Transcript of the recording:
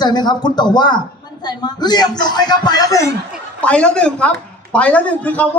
ใจไหมครับ คุณตอบว่า มั่นใจมาก เรียบร้อยครับไปแล้วหนึ่งไปแล้วหนึ่งครับ ไปแล้วหนึ่งคือคำว่า